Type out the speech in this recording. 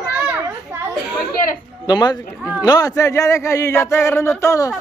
¿Cuál quieres? Nomás, no, o sea, ya deja ahí, ya está agarrando todos.